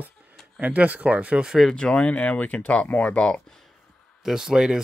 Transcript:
And Discord. Feel free to join and we can talk more about this latest.